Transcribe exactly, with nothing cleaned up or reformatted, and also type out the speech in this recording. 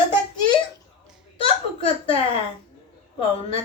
কি তবু কথা কও না।